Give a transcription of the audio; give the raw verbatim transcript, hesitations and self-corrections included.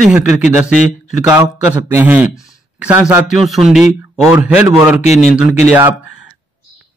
Hectare की दर से छिड़काव कर सकते हैं। किसान साथियों, सुंडी और हेड बोरर के नियंत्रण के लिए आप।